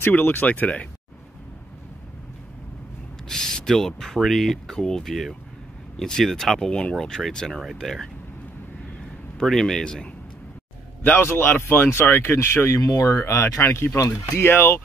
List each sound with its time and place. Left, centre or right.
0.0 s speech: left
3.3 s speech: centre
6.7 s speech: centre
9.4 s speech: centre
11.2 s speech: left
12.8 s speech: left
13.2 s speech: left